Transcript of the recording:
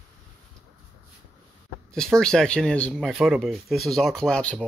This first section is my photo booth. This is all collapsible.